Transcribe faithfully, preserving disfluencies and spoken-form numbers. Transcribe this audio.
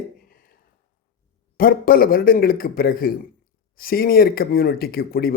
பற்பல வருடங்களுக்கு பிறகு சீனியர் கம்யூனிட்டிக்கு கூடி.